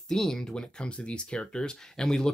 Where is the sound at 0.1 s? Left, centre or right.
Centre.